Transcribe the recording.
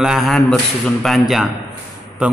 Lahan bersusun panjang.